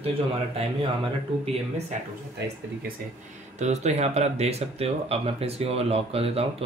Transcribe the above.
तो जो हमारा टाइम है हमारा 2 PM में सेट हो जाता है इस तरीके से। तो दोस्तों यहाँ पर आप देख सकते हो, अब मैं अपने स्क्रीन को लॉक कर देता हूँ। तो।